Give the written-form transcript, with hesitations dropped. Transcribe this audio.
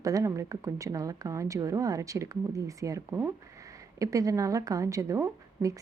அப்போ தான் நம்மளுக்கு கொஞ்சம் நல்லா காஞ்சி வரும், அரைச்சி எடுக்கும்போது ஈஸியாக இருக்கும். இப்போ இது நல்லா காஞ்சதும் மிக்ஸி.